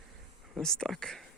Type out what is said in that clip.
Ось так.